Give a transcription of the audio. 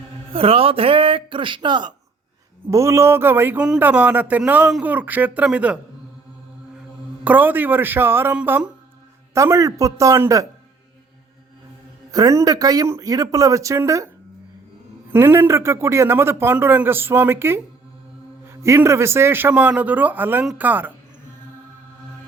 ராதே கிருஷ்ணா. பூலோக வைகுண்டமான தென்னாங்கூர் க்ஷேத்திரம் இது. குரோதி வருஷ ஆரம்பம், தமிழ் புத்தாண்டு. ரெண்டு கையும் இடுப்பில் வச்சுண்டு நின்றுருக்கக்கூடிய நமது பாண்டுரங்க சுவாமிக்கு இன்று விசேஷமானதொரு அலங்காரம்.